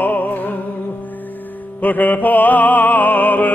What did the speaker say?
Che pare.